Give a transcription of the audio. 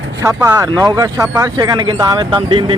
সাপাহার, নওগাঁর সাপাহার, সেখানে কিন্তু আমের দাম দিন দিন।